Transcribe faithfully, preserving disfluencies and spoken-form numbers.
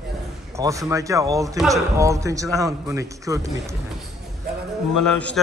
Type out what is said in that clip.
Qosim aka, oltinchi oltinchi raund buniki, ko'kniki. Bu bilan uchta.